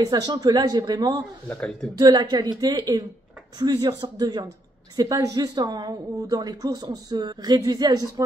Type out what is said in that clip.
Et sachant que là, j'ai vraiment la qualité. De la qualité et plusieurs sortes de viande. C'est pas juste dans les courses, on se réduisait à juste prendre.